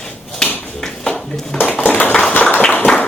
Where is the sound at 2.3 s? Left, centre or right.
Left.